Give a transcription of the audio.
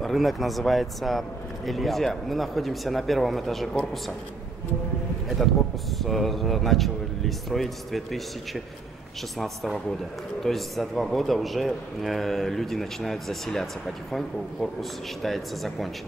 Рынок называется Элиал. Друзья, мы находимся на первом этаже корпуса. Этот корпус начали строить с 2016 года. То есть за 2 года уже люди начинают заселяться потихоньку. Корпус считается законченным.